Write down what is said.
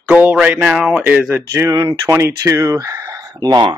Goal right now is a June 22 launch.